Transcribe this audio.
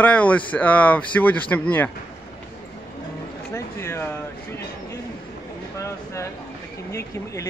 Понравилось в сегодняшнем дне? Знаете, сегодняшний день мне понравился таким неким.